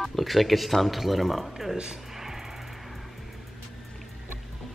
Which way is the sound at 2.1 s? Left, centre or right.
Centre.